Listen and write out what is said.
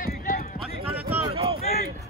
Watch the turn at third.